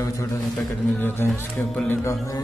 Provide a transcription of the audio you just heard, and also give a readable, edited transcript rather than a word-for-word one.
छोटा सा पैकेट मिल जाता है, इसके ऊपर लिखा है।